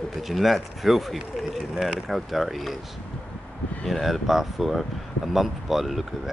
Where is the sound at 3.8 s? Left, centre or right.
Centre.